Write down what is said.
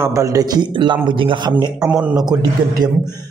Baldé ci làmb ji nga xam ne amoon na ko digganteem.